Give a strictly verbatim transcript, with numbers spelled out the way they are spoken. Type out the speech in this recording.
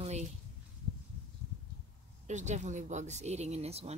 There's definitely bugs eating in this one.